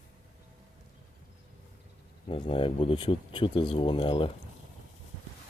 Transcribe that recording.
Не знаю, як буду чути дзвони, але.